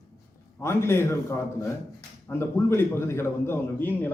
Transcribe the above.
ஆங்கிலேயர்கள் காலத்தில் அந்த புல்வெளி பகுதிகளை வந்து அவங்க வீண் நில.